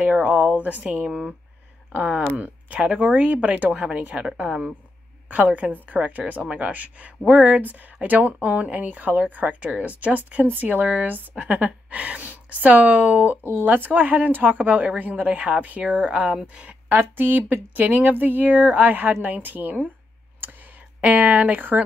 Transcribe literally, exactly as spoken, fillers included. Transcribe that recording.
They are all the same um, category, but I don't have any cat- um, color correctors. Oh my gosh. Words. I don't own any color correctors, just concealers. So let's go ahead and talk about everything that I have here. Um, at the beginning of the year, I had nineteen, and I currently